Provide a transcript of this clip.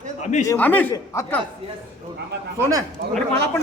अमिश, आजकाल सोने. अरे मला पण.